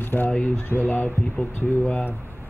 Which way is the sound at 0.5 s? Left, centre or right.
Left.